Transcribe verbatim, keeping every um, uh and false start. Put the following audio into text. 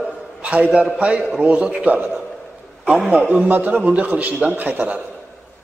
Paydarpay ro'za tutar edi. Ammo ummatini bunday qilishlikdan qaytarar edi.